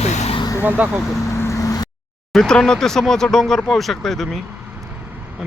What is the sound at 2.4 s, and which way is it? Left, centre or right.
Speech, centre.